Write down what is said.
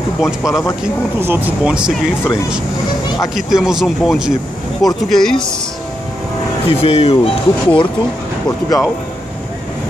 O bonde parava aqui enquanto os outros bondes seguiam em frente. Aqui temos um bonde português que veio do Porto, Portugal.